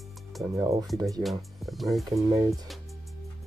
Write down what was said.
Dann ja auch wieder hier American Made.